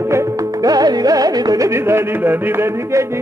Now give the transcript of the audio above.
గ రి గ రి ద గ రి ద ని ద ని ద ని గ.